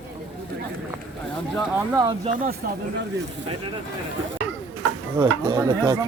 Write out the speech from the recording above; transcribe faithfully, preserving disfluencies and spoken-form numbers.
Amca, Allah amcama sabırlar versin. Evet değerli takip.